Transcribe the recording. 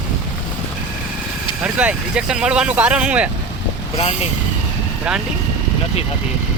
Harshbhai, rejection મળવાનું કારણ શું હે? બ્રાન્ડિંગ. બ્રાન્ડિંગ નથી થતી.